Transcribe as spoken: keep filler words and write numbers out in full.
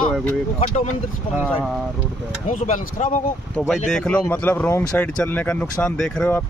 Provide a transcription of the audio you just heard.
वो खड्डो मंदिर से हाँ रोड पे हूं सो बैलेंस खराब होगो। तो भाई देख लो, मतलब रॉन्ग साइड चलने का नुकसान देख रहे हो आप।